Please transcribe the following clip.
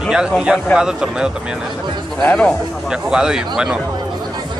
Ya ha jugado el torneo también, ¿eh? Claro. Ya ha jugado y bueno.